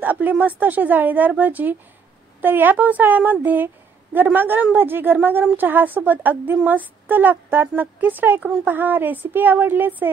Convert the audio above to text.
आपले मस्त असे जाळीदार भजी. तर या पावसाळ्यामध्ये गरमागरम भजी गरमागरम चहासोबत अगदी मस्त लागतात. नक्कीच ट्राय करून पहा. रेसिपी आवडली असेल.